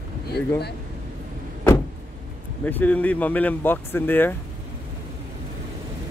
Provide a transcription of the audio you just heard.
Here you go. Make sure you didn't leave my million bucks in there.